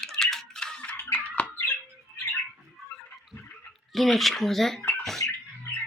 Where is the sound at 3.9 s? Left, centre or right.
Centre.